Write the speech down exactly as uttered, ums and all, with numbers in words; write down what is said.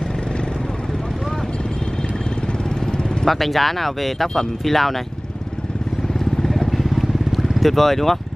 Bác đánh giá nào về tác phẩm phi lao này? Tuyệt vời đúng không?